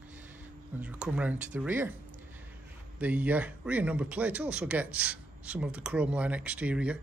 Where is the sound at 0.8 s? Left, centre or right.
Centre.